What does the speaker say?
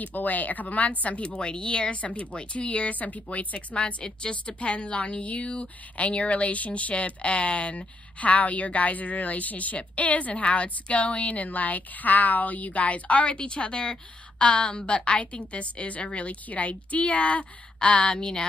People wait a couple months, some people wait a year, some people wait 2 years, some people wait 6 months. It just depends on you and your relationship and how your guys' relationship is and how it's going and like how you guys are with each other. But I think this is a really cute idea. You know.